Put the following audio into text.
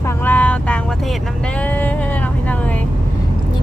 ฝั่งลาวต่างประเทศนำเด้อเนาะพี่น้องเอ้ย ยิน